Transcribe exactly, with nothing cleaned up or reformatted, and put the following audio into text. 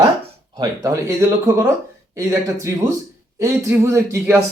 হয়। তাহলে এই যে লক্ষ্য করো, এই যে একটা ত্রিভুজ, এই ত্রিভুজের কি কি আছে?